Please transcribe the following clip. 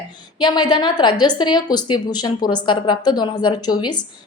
या मैदानात राज्यस्तरीय कुस्ती भूषण पुरस्कार प्राप्त 2024.